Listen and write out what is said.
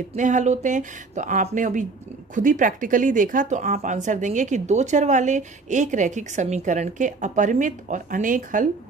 कितने हल होते हैं? तो आपने अभी खुद ही प्रैक्टिकली देखा, तो आप आंसर देंगे कि दो चर वाले एक रैखिक समीकरण के अपरिमित और अनेक हल।